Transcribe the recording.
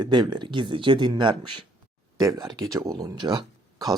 Devleri gizlice dinlermiş. Devler gece olunca.